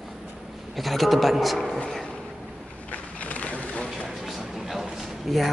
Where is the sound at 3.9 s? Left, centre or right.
Centre.